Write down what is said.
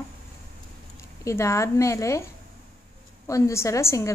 ಇದಾದಮೇಲೆ ಒಂದು ಸಲ ಸಿಂಗಲ್.